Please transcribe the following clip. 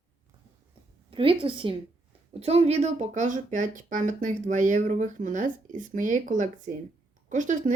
Привіт усім! У цьому відео покажу 5 пам'ятних 2 єврових монет із моєї колекції. Коштують вони